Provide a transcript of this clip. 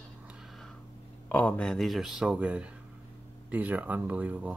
Oh man, these are so good. These are unbelievable.